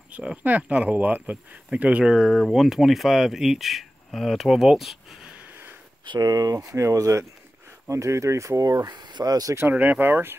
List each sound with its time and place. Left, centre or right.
0.1 s speech: centre
0.4 s speech: right
2.0 s speech: centre
6.7 s speech: right
9.2 s speech: right
9.6 s speech: right